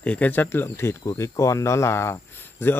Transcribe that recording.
Thì cái chất lượng thịt của cái con đó là giữa.